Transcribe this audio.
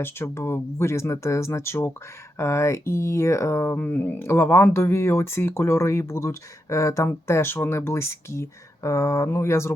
Щоб вирізнити значок. І лавандові оці кольори будуть, там теж вони близькі. Ну, я зроблю.